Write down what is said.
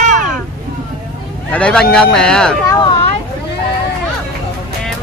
Ở đây với anh Ngân nè. Sao rồi?